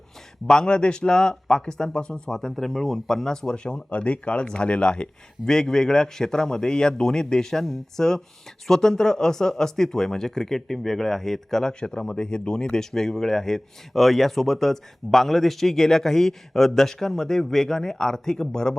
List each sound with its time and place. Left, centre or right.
0.4 s speech: centre